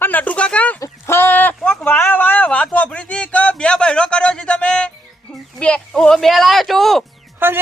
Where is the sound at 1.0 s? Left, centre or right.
Left; by 7.1 s centre.